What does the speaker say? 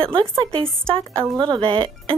It looks like they stuck a little bit, and